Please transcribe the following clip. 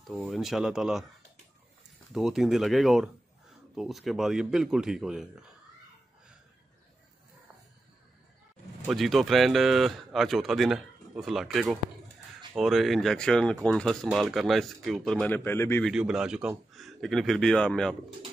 तो इंशाअल्लाह ताला 2-3 दिन लगेगा और तो उसके बाद ये बिल्कुल ठीक हो जाएगा। और जी तो फ्रेंड, आज चौथा दिन है उस इलाके को, और इंजेक्शन कौन सा इस्तेमाल करना है इसके ऊपर मैंने पहले भी वीडियो बना चुका हूँ, लेकिन फिर भी मैं आप।